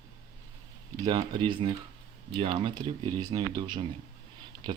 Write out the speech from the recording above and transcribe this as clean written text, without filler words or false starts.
Для різних діаметрів і різної довжини. Для